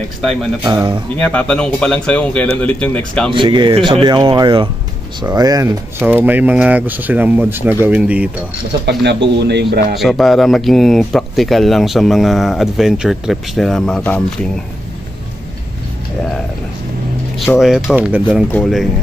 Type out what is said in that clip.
Next time, ano pa? Yun nga, tatanong ko pa lang sa'yo kung kailan ulit yung next camping. Sige, sabihan ko kayo. So, ayan. So, may mga gusto silang mods na gawin dito. Basta pag nabuo na yung bracket. So, para maging practical lang sa mga adventure trips nila, mga camping. Ayan. So, eto, ang ganda ng kulay niya.